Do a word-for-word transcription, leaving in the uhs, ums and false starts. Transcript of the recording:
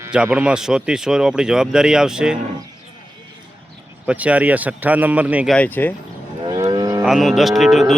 જાભણમાં સોથી સો આપણી જવાબદારી આવશે. પછી આ રહ્યા છઠ્ઠા નંબરની ગાય છે. આનું દસ લીટર દૂધ.